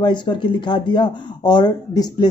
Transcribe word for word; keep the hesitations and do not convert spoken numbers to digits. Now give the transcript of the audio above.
Wise करके लिखा दिया और डिस्प्ले।